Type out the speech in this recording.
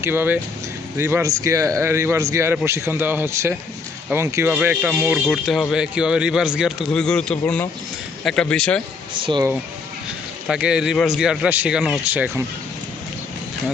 কীভাবে রিভার্স গিয়ারে প্রশিক্ষণ দেওয়া হচ্ছে এবং কীভাবে একটা মোড় ঘুরতে হবে, কীভাবে রিভার্স গিয়ার তো খুবই গুরুত্বপূর্ণ একটা বিষয়। সো তাকে রিভার্স গিয়ারটা শেখানো হচ্ছে এখন।